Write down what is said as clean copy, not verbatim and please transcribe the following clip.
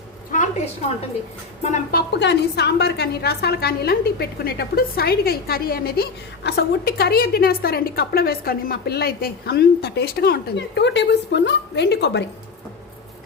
చాలా టేస్ట్గా ఉంటుంది. మనం పప్పు కానీ సాంబార్ కానీ రసాలు కానీ ఇలాంటివి పెట్టుకునేటప్పుడు సైడ్గా ఈ కర్రీ అనేది అసలు ఉట్టి కర్రీ తినేస్తారండి కప్పులో వేసుకొని. మా పిల్ల అయితే అంత టేస్ట్గా ఉంటుంది. 2 టేబుల్ స్పూన్ వెండి కొబ్బరి.